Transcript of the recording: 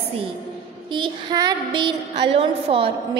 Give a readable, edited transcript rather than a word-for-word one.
Sea. He had been alone for